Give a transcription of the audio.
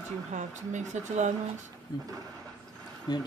Do you have to make such a loud noise?